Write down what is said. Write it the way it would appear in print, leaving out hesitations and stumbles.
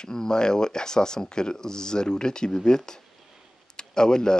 مایەوە ئیحساسم کرد زەرورەتی ببێت، ئەوە لە.